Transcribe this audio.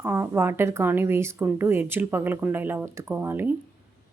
Water కానీ వేసుకుంటూ ఎడ్జులు పగలకుండా ఇలా ఒత్తుకోవాలి.